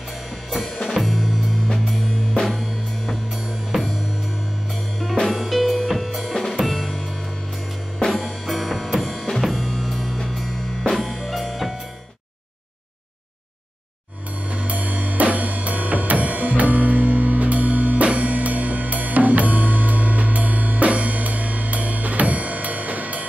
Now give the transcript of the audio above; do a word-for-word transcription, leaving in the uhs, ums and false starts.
(no speech)